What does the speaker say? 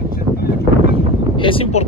Es importante.